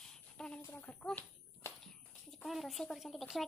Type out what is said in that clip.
ବର୍ତ୍ତମାନ ଆମେ ଯିବା ଘରକୁ। ଆଜି କ'ଣ ରୋଷେଇ କରୁଛନ୍ତି ଦେଖିବା।